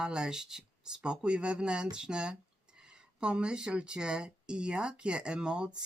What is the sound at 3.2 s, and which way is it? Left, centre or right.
Speech, right.